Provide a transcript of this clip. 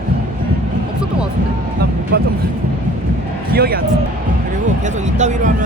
없었던 것 같은데. 난 못 봤던 것 같아. 기억이 안 나. 그리고 계속 이따위로 하면.